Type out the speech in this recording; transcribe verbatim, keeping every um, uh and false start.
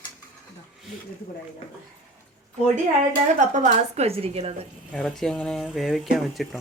പൊടി ആയിട്ടാണ് പപ്പ മാസ്ക് വെച്ചിരിക്കണത്. ഇറച്ചി അങ്ങനെ വേവിക്കാൻ വെച്ചിട്ടുണ്ട്.